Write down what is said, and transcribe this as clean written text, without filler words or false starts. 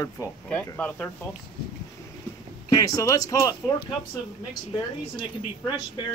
Full. Okay, about a third full. Okay, so let's call it 4 cups of mixed berries, and it can be fresh berries.